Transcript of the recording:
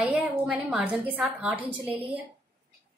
है वो मैंने मार्जिन के साथ 8 इंच ले ली है।